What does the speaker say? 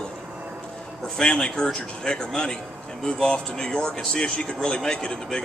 Her family encouraged her to take her money and move off to New York and see if she could really make it in the big